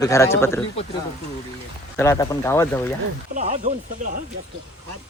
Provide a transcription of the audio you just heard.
घराचे पत्र. चला, आता आपण गावात जाऊया. हा घेऊन सगळा हा जास्त.